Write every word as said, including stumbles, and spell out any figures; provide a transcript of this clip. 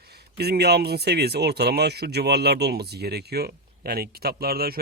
Bizim yağımızın seviyesi ortalama şu civarlarda olması gerekiyor. Yani kitaplarda şöyle.